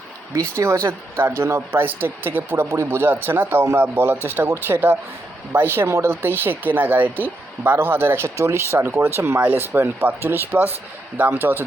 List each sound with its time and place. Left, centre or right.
0.3 s speech: right
0.9 s speech: right
3.5 s speech: right
3.8 s speech: right
8.4 s speech: right
9.4 s speech: right